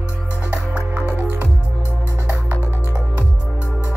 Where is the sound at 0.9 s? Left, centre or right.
Right.